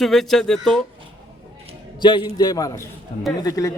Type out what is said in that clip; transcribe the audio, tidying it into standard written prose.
शुभेच्छा देतो. जय हिंद, जय महाराष्ट्र. तुम्ही देखील एक.